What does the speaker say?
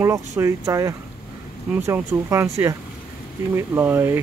落水仔啊，毋想煮飯食啊，今日來。